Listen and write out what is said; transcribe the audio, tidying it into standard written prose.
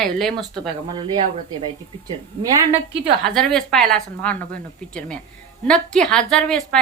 लय मस्त बघा, मला लय आवडते बाई ते पिक्चर. म्या नक्की तो 1000 वेळेस पाहिला असं भावना बहिण पिक्चर, म्या नक्की 1000 वेळेस.